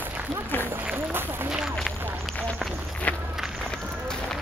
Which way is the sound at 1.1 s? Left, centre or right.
Right.